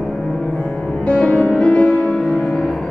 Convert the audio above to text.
(no speech)